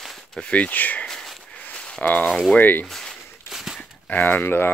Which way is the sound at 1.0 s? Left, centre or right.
Centre.